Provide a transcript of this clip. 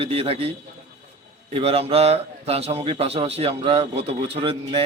দিয়ে থাকি। এবার আমরা ত্রাণ সামগ্রীর পাশাপাশি আমরা গত বছরের ন্যায়।